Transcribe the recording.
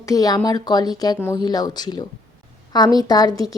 আমার কলিগ এক মহিলাও ছিল। আমি তার দিকে।